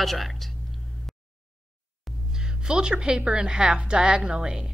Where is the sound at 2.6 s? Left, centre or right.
Centre.